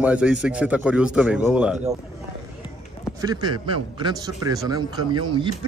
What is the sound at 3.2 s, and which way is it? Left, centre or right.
A man's voice, centre.